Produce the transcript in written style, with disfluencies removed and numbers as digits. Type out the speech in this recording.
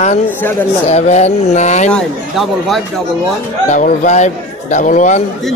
179 5511 5511।